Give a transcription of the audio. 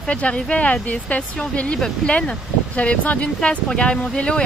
En fait, j'arrivais à des stations Vélib pleines. J'avais besoin d'une place pour garer mon vélo et